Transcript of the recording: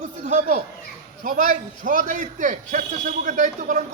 উপস্থিত হব। সবাই স্বদায়িত্বে স্বেচ্ছাসেবকের দায়িত্ব পালন।